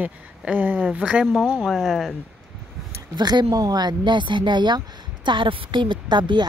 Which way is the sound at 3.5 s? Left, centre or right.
Right.